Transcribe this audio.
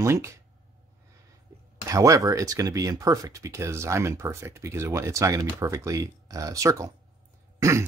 Link. However, it's going to be imperfect because I'm imperfect, because it's not going to be perfectly circle.